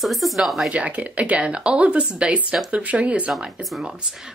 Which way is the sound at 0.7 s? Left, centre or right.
Right.